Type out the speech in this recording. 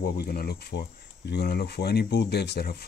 What we're going to look for is we're going to look for any bull devs that have